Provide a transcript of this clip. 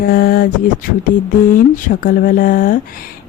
আজকে ছুটির দিন, সকালবেলা।